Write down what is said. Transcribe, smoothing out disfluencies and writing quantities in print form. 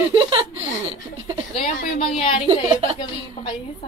Ganyan po yung mangyari sa iyo pag kami pa kayo sa